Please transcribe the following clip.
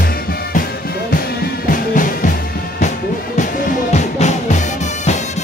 Tokotombola mosala.